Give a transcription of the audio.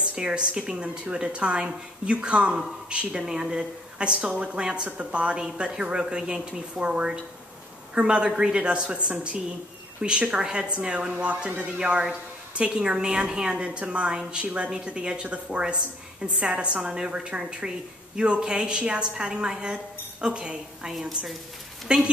Stairs, skipping them two at a time. "You come," she demanded. I stole a glance at the body, but Hiroko yanked me forward. Her mother greeted us with some tea. We shook our heads no and walked into the yard. Taking her man hand into mine, she led me to the edge of the forest and sat us on an overturned tree. "You okay?" she asked, patting my head. "Okay," I answered. Thank you.